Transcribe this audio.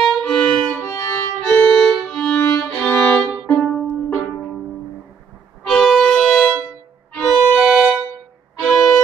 (no speech)